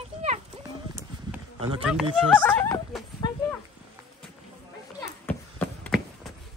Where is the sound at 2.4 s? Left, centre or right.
Centre.